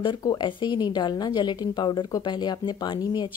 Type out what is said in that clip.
को ऐसे ही नहीं डालना, जेलेटिन पाउडर को पहले आपने पानी में अच्छी